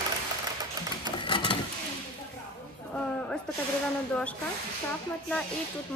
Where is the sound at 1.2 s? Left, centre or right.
Centre.